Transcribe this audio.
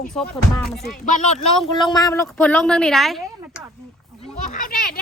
ศพเพิ่นมามันสิ บัดรถลงคุณลงมาเพิ่นลงทางนี้ได้ มาจอดนี่ โอ้เฮาแดด